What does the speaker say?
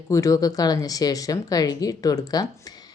കുരുവൊക്കെ കളഞ്ഞ ശേഷം കഴുകി ഇട്ട് കൊടുക്കാം.